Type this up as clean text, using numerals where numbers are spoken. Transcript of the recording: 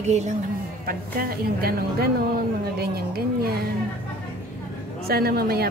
Bigay lang ng pagkain, ganon-ganon, mga ganyan-ganyan. Sana mamaya.